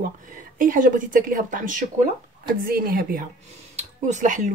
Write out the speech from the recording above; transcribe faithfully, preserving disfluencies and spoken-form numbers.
اي حاجة بغيتي تاكليها بطعم الشوكولا غتزينيها بها ويصلح.